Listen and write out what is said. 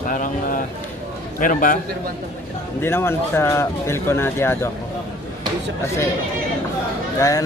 Parang meron ba? Hindi naman sa feel ko na dihado ako. Kasi gaya.